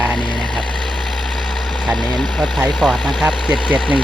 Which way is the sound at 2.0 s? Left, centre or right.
Centre.